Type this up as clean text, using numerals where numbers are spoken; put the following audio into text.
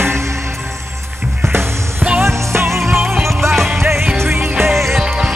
What's so wrong about daydreaming?